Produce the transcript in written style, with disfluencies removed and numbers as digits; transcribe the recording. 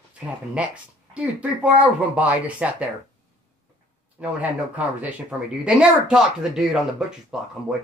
What's gonna happen next? Dude, 3-4 hours went by. I just sat there. No one had no conversation for me, dude. They never talked to the dude on the butcher's block, homeboy.